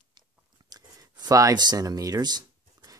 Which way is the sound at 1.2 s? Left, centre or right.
Right.